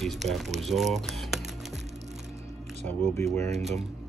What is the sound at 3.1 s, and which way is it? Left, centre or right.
Speech, centre.